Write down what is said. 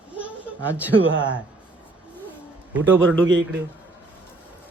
आजू बाय, उठो बरं डुगे इकडे.